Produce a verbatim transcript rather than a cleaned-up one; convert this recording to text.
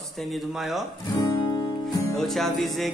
Sustenido maior. Eu te avisei.